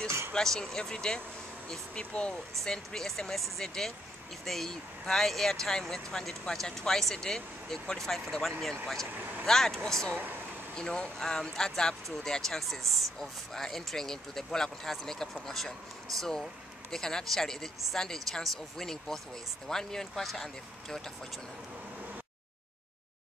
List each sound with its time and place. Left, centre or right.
0.3 s speech: centre
2.6 s speech: centre
9.1 s speech: right
9.5 s speech: centre
10.1 s speech: right
10.7 s speech: centre